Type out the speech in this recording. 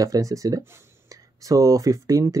References ಇದೆ. So 15.